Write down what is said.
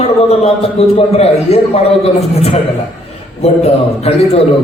ಮಾಡ್ಬೋದಲ್ಲ ಅಂತ ಕೂತ್ಕೊಂಡ್ರೆ ಏನು ಮಾಡ್ಬೇಕು ಅನ್ನೋದು ಗೊತ್ತಾಗಲ್ಲ. ಬಟ್ ಖಂಡಿತವಾಗ್ಲೂ.